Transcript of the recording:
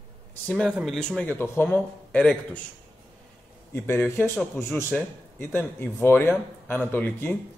Σήμερα θα μιλήσουμε για το Homo erectus. Οι περιοχές όπου ζούσε ήταν η βόρεια, ανατολική